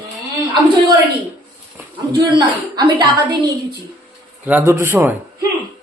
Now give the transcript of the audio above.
আমি চুরি করিনি, আমি চোর না, আমি টাকা দিয়ে নিয়ে এসেছি। রাত 2টোর সময়।